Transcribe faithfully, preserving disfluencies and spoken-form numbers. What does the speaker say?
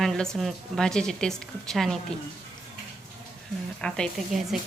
लसूण भाजीची टेस्ट खूप छान येते. हं, आता इथे घ्यायचं.